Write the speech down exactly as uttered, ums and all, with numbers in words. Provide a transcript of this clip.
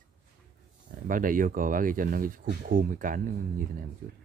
Bác đã yêu cầu bác ấy cho nó cái khum khum cái cán như thế này một chút.